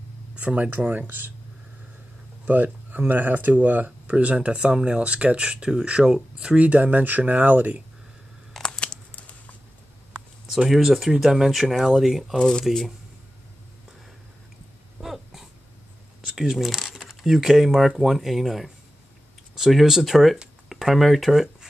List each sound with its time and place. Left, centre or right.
0.4 s speech: right
0.7 s speech: right
2.4 s speech: right
8.6 s crumpling: centre
10.5 s speech: centre
12.4 s speech: centre
12.6 s speech: centre
15.0 s a sound: centre
16.3 s speech: centre